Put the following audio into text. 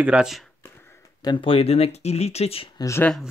Wygrać ten pojedynek i liczyć, że